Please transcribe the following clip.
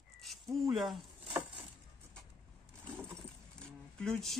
Шпуля, ключі.